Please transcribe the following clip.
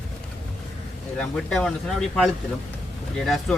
இதெல்லாம் விட்டோம்னு சொன்னால் அப்படியே பழுத்துடும். இப்படி டஸ்ட்.